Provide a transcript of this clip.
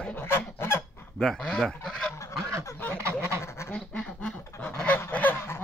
Да, да.